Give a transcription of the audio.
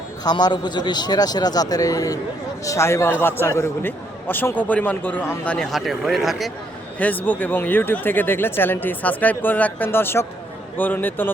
খামার উপযোগী সেরা সেরা জাতের এই শাহিওয়াল বাচ্চা গরুগুলি অসংখ্য পরিমাণ গরুর আমদানি হাটে হয়ে থাকে। ফেসবুক এবং ইউটিউব থেকে দেখলে চ্যানেলটি সাবস্ক্রাইব করে রাখবেন দর্শক। গরু নিত্য।